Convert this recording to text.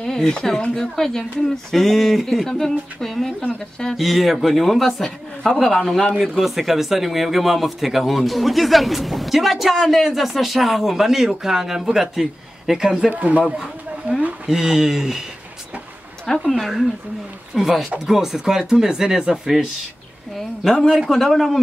Sha, wambwiye ko wagenze imisozi, reka mbe nkukuyemo kano gashati. Yego, ntiwumva se? Ahubwo abantu mwamwe rwose kabisa ni mwebwe muba mufite gahunda. Ugize ngo Kiba cyandenze se shahu, mba nirukanga mvuga ati reka nze ku mago. Ariko mwari mumeze neza. Mva rwose twari tumeze neza fresh. Namwe ariko ndabona.